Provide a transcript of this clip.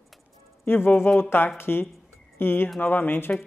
E vou voltar aqui e ir novamente aqui.